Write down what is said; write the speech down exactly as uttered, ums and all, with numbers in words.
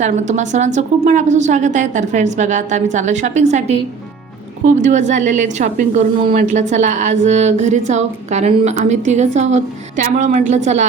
तर मग तुम्हा सर्वांचं खूप मनापासून स्वागत आहे. तर फ्रेंड्स, बघा, आता आम्ही चाललो शॉपिंगसाठी. खूप दिवस झालेले आहेत शॉपिंग करून. मग म्हटलं चला आज घरीच आहो, कारण आम्ही तिघंच आहोत, त्यामुळं म्हटलं चला.